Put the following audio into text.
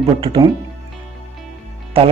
పుట్టడం, తల.